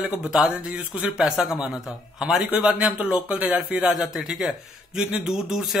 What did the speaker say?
को बता देना चाहिए, उसको सिर्फ पैसा कमाना था। हमारी कोई बात नहीं, हम तो लोकल थे यार, फिर आ जाते, ठीक है। जो इतनी दूर दूर से।